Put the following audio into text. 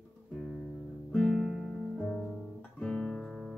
(no speech)